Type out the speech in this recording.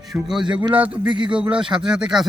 শুকো যেগুলা তো বিক্রি করে ওগুলো সাথে সাথে কাছে।